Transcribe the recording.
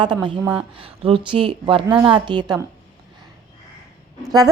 మహిమ, రుచి వర్ణనాతీతం. రథ.